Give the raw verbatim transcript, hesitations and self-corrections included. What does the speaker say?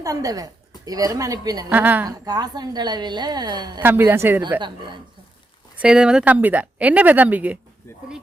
தந்தவர் இவரும் அனுப்பினார். காசண்டளவில் தம்பி தான் செய்திருப்பார். தம்பி தான். செய்தது வந்து தம்பி தான். என்ன பேர் தம்பிக்கு?